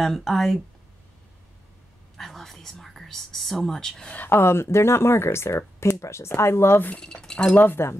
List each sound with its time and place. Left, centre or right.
0.0 s speech: centre
2.1 s speech: centre
4.3 s speech: left
5.9 s speech: left
7.0 s speech: centre
7.5 s speech: left